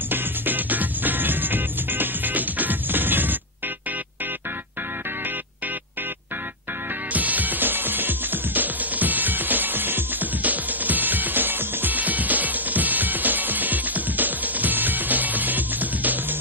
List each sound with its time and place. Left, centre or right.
0.1 s music: right
7.1 s music: right